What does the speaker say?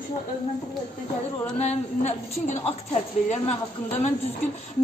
Məntəqə gəlir ora, bütün gün akt tərtib eləyir mən haqqında. Mən düzgün.